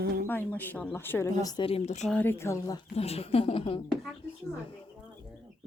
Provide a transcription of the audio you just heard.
Ay maşallah. Şöyle göstereyim dur. Barikallah.